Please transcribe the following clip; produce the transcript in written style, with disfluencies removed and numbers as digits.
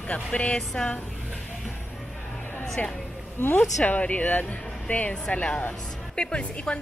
Capresa. O sea, mucha variedad de ensaladas. Peoples, y cuando